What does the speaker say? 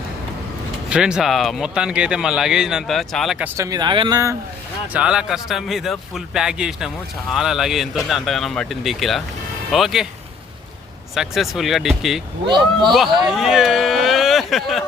Friends, మొత్తానికి అయితే మా లగేజ్ అంతా చాలా కష్టం మీద, ఆగన్నా, చాలా కష్టం మీద ఫుల్ ప్యాక్ చేసినాము. చాలా లగేజ్ ఎంత ఉంది అంతగానం పట్టింది డిక్కీలా. ఓకే, సక్సెస్ఫుల్గా డిక్కీ.